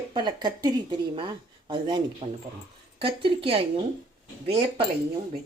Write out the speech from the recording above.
வேப்பலை கத்திரி தெரியுமா? அதுதான் இன்றைக்கி பண்ண போகிறோம். கத்திரிக்காயும் வேப்பலையும்.